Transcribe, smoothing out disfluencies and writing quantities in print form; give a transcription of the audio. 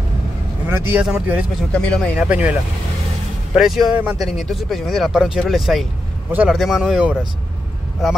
Buenos días, amortiguador de suspensión Camilo Medina Peñuela. Precio de mantenimiento de suspensión general para un Chevrolet Sail. Vamos a hablar de mano de obras. La